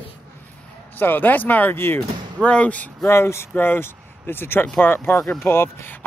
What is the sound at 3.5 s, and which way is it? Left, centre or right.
A man's voice, left.